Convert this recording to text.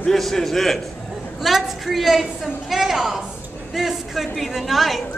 This is it. Let's create some chaos. This could be the night.